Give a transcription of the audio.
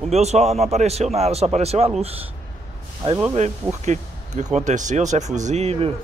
O meu só não apareceu nada, só apareceu a luz. Aí vou ver por que que aconteceu, se é fusível.